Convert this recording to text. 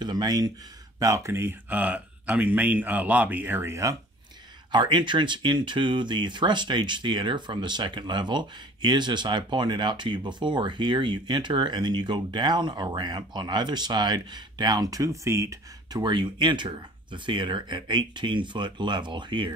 The main balcony, main lobby area. Our entrance into the Thrustage Theater from the second level is, as I pointed out to you before, here you enter and then you go down a ramp on either side, down 2 feet to where you enter the theater at 18-foot level here.